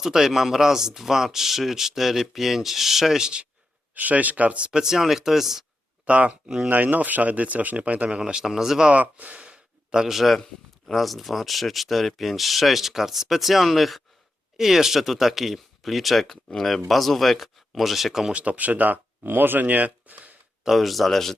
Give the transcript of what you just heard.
Tutaj mam raz, dwa, trzy, cztery, pięć, sześć, sześć kart specjalnych. To jest ta najnowsza edycja, już nie pamiętam, jak ona się tam nazywała. Także raz, dwa, trzy, cztery, pięć, sześć kart specjalnych. I jeszcze tu taki pliczek bazówek. Może się komuś to przyda, może nie. To już zależy.